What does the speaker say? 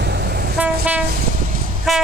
(no speech)